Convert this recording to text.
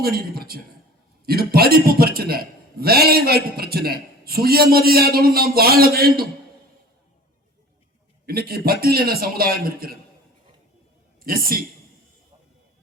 நீதி பிரச்சனை, இது படிப்பு பிரச்சனை, வேலை வாய்ப்பு பிரச்சனை. சுயமரியாதையோடு நாம் வாழ வேண்டும். இன்னைக்கு பட்டியலின சமுதாயம் இருக்கிறது, எஸ்சி.